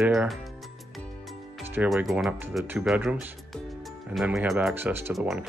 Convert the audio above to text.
There, stairway going up to the two bedrooms, and then we have access to the one.